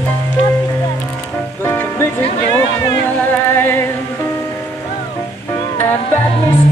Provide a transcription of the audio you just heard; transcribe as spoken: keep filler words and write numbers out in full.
But committed no crime. And bad.